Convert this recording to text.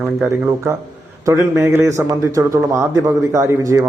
കാര്യങ്ങളുമൊക്കെ. തൊഴിൽ മേഖലയെ സംബന്ധിച്ചിടത്തോളം ആദ്യ പകുതി കാര്യവിജയം.